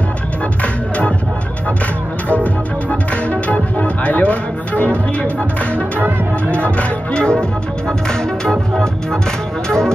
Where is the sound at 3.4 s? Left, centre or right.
Left.